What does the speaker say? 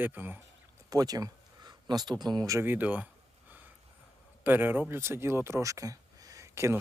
Сипемо. Потім в наступному вже відео перероблю це діло трошки, кину.